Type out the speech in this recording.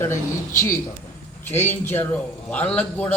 ఇచ్చి చేయించారో వాళ్ళకు కూడా.